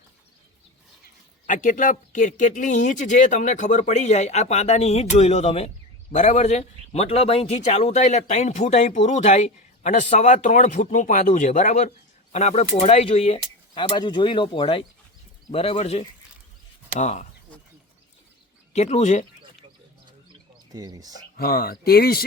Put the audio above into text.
આ કેટલી ઇંચ છે તમને ખબર પડી જાય. આ પાંદાની ઇંચ જોઈ લો તમે, બરાબર છે? મતલબ અહીંથી ચાલુ થાય એટલે 3 ફૂટ અહીં પૂરું થાય અને 3.25 ફૂટનું પાંદું છે, બરાબર? અને આપણે પહોળાઈ જોઈએ, આ બાજુ જોઈ લો પહોળાઈ, બરાબર છે? હા, કેટલું છે? 23. હા, 23.